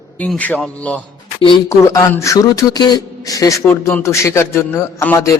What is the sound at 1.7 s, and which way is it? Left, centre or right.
Music, left.